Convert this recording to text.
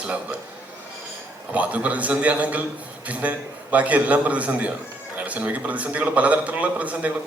മനസ്സിലാവുന്നത്. അപ്പൊ അത് പ്രതിസന്ധിയാണെങ്കിൽ പിന്നെ ബാക്കി എല്ലാം പ്രതിസന്ധിയാണ്. മലയാള സിനിമയ്ക്ക് പ്രതിസന്ധികൾ, പലതരത്തിലുള്ള പ്രതിസന്ധികൾ.